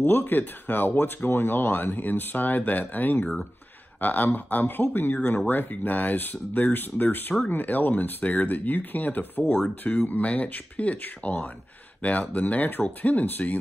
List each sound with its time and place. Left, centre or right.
0.0 s speech: left